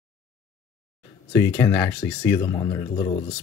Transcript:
So you can actually see them on their little display.